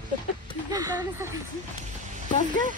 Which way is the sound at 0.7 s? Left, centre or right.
Centre.